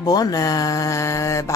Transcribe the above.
Bon,